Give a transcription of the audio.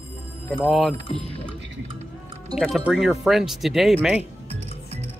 Come on. Got to bring your friends today, May.